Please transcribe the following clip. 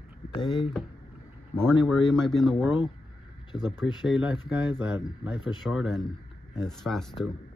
day, morning, wherever you might be in the world. Just appreciate life, guys. That life is short and it's fast too.